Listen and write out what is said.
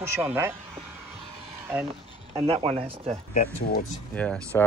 Push on that, and that one has to that towards. Yeah, so.